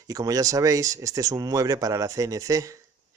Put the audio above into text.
Y como ya sabéis, este es un mueble para la CNC.